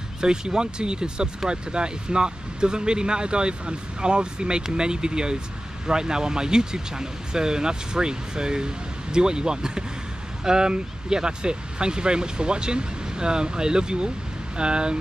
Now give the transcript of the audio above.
So if you want to, you can subscribe to that. If not, it doesn't really matter, guys. I'm obviously making many videos right now on my YouTube channel, so, and that's free, so do what you want. Yeah, that's it. Thank you very much for watching. I love you all.